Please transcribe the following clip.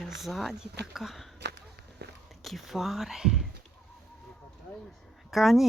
Ззаді така. Такі фари. Конечно.